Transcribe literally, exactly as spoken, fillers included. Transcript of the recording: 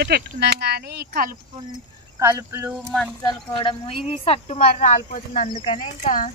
పెట్టుకున్నాం కానీ కలుపు కలుపులు మందు చల్లుకోవడము ఇది సట్టు మరి రాలిపోతుంది. అందుకనే ఇంకా.